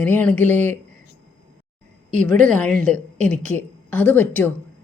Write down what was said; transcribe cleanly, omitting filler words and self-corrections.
അങ്ങനെയാണെങ്കിൽ ഇവിടെ ഒരാളുണ്ട് എനിക്ക്, അത് പറ്റുമോ?